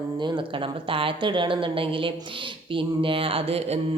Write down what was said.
നിൽക്കണം. നമ്മൾ താഴത്ത് ഇടുകയാണെന്നുണ്ടെങ്കിൽ പിന്നെ അത്.